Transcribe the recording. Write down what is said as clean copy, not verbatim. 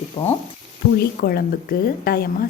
புளி குழம்புக்கு கட்டாயமாக.